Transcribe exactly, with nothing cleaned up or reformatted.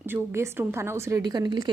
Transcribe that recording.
जो guest room था ना उसे रेडी करने के लिए।